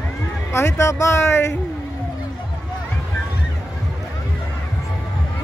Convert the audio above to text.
Pahita, bye.